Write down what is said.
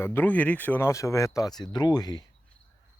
Другий рік всього-навсього вегетації. Другий.